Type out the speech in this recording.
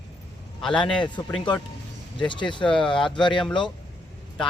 అలానే supreme court justice ఆధ్వర్యంలో.